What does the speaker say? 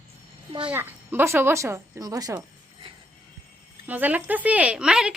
মজা। বসো বসো, তুমি বসো। মজা লাগতেছে মায়ের।